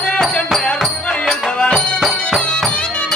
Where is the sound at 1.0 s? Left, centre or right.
Centre.